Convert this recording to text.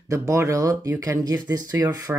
The bottle, you can give this to your friend.